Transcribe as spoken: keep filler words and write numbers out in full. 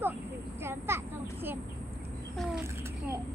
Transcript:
人贩中心。